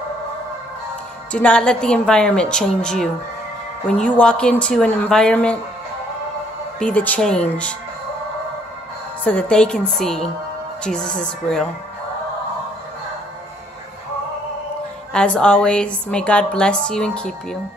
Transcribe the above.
Do not let the environment change you. When you walk into an environment, be the change so that they can see Jesus is real. As always, may God bless you and keep you.